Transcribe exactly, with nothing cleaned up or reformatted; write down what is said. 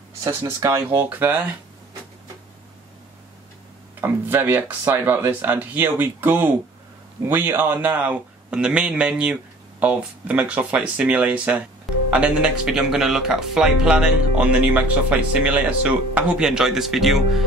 Cessna Skyhawk there. I'm very excited about this, and here we go. We are now on the main menu of the Microsoft Flight Simulator. And in the next video I'm going to look at flight planning on the new Microsoft Flight Simulator. So I hope you enjoyed this video.